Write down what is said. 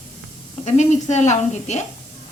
आता मी मिक्सर लावून घेते.